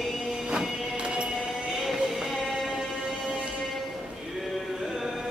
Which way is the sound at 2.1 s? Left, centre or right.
Centre.